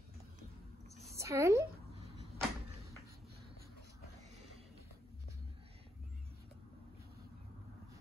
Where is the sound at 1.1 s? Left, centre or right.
Centre.